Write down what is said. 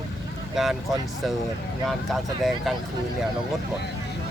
งานคอนเสิร์ต งานการแสดงกลางคืนเนี่ยเรางดหมด